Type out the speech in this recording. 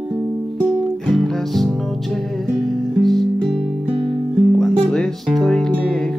En las noches, cuando estoy lejos.